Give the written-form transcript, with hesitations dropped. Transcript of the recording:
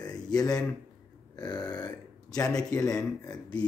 Yellen, Janet Yellen, the